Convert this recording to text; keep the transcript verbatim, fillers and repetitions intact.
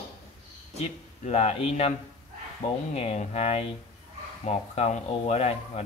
Chip là i năm bốn nghìn hai trăm mười u ở đây. Và